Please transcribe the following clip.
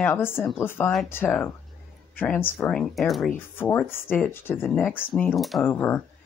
Now the simplified toe, transferring every fourth stitch to the next needle over.